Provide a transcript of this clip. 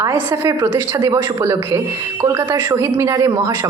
ISF এর প্রতিষ্ঠা দিবস উপলক্ষে কলকাতার শহীদ মিনারে।